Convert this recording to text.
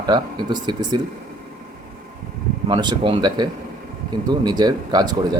কিন্তু স্থিতিশীল, মানুষে কম দেখে, কিন্তু নিজের কাজ করে যায়।